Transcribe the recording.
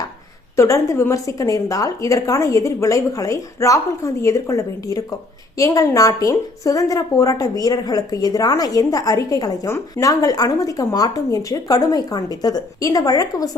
தொடர்ந்து விமர்சிக்க நேர்ந்தால் இதற்கான எதிர் விளைவுகளை ராகுல் காந்தி எதிர்கொள்ள வேண்டியிருக்கும். எங்கள் நாட்டின் சுதந்திர போராட்ட வீரர்களுக்கு எதிரான எந்த அறிக்கைகளையும் நாங்கள் அனுமதிக்க மாட்டோம் என்று கடுமை காண்பித்தது. இந்த வழக்கு.